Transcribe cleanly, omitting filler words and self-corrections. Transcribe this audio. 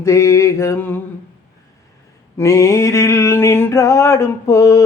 தேகம் நீரில் நின்றாடும்.